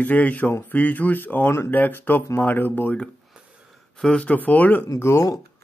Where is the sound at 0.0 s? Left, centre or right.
Left.